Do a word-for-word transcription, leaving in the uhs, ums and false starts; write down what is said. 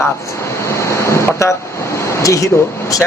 লাভ, অর্থাৎ যে হিরো সে।